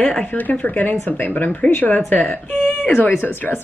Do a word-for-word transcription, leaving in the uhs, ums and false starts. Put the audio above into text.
I feel like I'm forgetting something, but I'm pretty sure that's it. It's always so stressful.